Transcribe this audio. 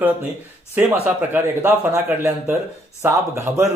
कळत नाही. सेम असा प्रकार, एकदा फणा काढल्यानंतर साप घाबरला.